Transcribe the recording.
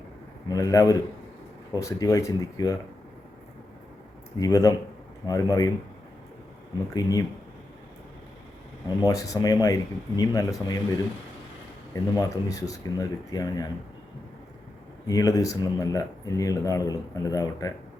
നമ്മളെല്ലാവരും പോസിറ്റീവായി ചിന്തിക്കുക. ജീവിതം മാറി മറിയും. നമുക്ക് ഇനിയും മോശ സമയമായിരിക്കും, ഇനിയും നല്ല സമയം വരും എന്ന് മാത്രം വിശ്വസിക്കുന്ന ഒരു വ്യക്തിയാണ് ഞാൻ. ഇനിയുള്ള ദിവസങ്ങളും നല്ല, ഇനിയുള്ള നാളുകളും നല്ലതാവട്ടെ.